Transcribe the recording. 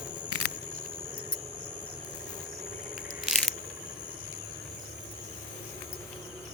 (no speech)